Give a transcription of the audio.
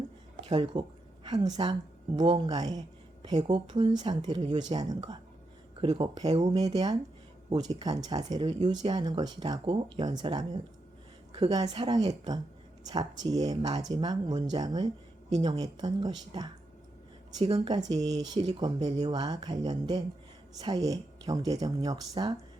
결국 항상 무언가에 배고픈 상태를 유지하는 것, 그리고 배움에 대한 우직한 자세를 유지하는 것이라고 연설하며 그가 사랑했던 잡지의 마지막 문장을 인용했던 것이다. 지금까지 실리콘밸리와 관련된 사회, 경제적 역사,